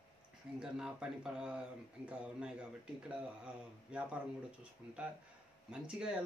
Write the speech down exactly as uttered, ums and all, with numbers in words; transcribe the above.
ఇంకా నా పని ప ఇంకా ఉన్నాయి కాబట్టి ఇక్కడ వ్యాపారం కూడా చూసుకుంటా మంచిగా.